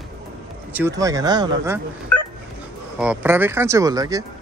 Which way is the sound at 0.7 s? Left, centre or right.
Centre.